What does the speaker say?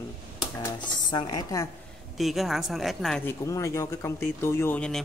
Xăng S ha. Thì cái hãng xăng S này thì cũng là do cái công ty Toyo nha anh em.